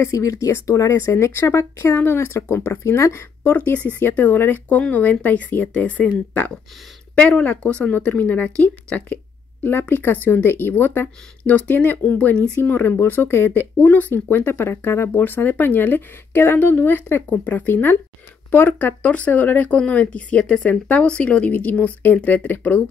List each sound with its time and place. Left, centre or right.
0.0 s speech: left
0.9 s speech: left
3.5 s speech: left
13.5 s speech: left